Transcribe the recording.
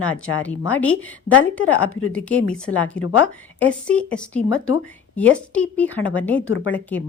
ಜಾರಿ ಮಾಡಿ ದಲಿತರ ಅಭಿವೃದ್ಧಿಗೆ ಮೀಸಲಾಗಿರುವ ಎಸ್ಸಿ, ಎಸ್ಟಿ ಮತ್ತು ಎಸ್ಟಿಪಿ ಹಣವನ್ನೇ ದುರ್ಬಳಕೆ.